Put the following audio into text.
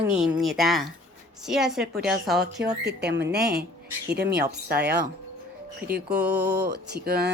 입니다. 씨앗을 뿌려서 키웠기 때문에 이름이 없어요. 그리고 지금.